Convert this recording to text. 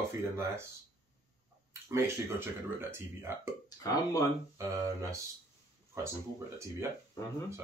Feeling nice. Make sure you go check out the Rep That TV app. Come on. That's quite simple. Rep That TV app.